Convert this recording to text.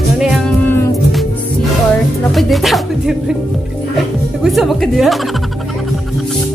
Ano yung CR? Lapit dito ako dito. Gusto mo ka diya?